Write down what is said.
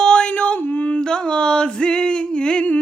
Boynumda.